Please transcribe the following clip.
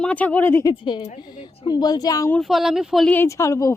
মাচা করে দিয়েছে, বলছে আঙুর ফল আমি ফলিয়েই ছাড়বো।